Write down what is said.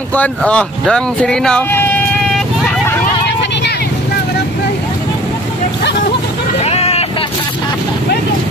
Kuan, oh, dang sinina oh.